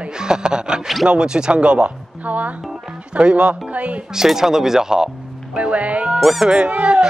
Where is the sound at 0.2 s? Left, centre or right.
Right.